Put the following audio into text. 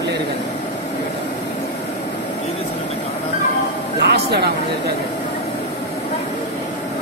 இருக்காது. லாஸ்ட்லடா அவனுக்கு இருக்காது.